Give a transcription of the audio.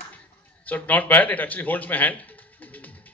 So not bad, it actually holds my hand.